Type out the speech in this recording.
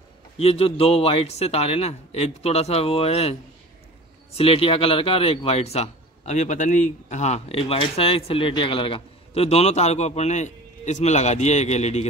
ये जो दो वाइट से तार है ना, एक थोड़ा सा वो है स्लेटिया कलर का और एक वाइट सा, अब ये पता नहीं, हाँ एक वाइट सा है एक स्लेटिया कलर का। तो दोनों तार को अपन ने इसमें लगा दिया एक एलईडी के।